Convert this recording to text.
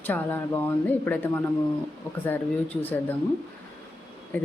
చాలా బాగుంది. ఇప్పుడైతే మనము ఒకసారి వ్యూ చూసేద్దాము. ఇది.